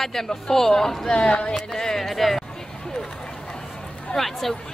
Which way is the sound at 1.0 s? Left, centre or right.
Left.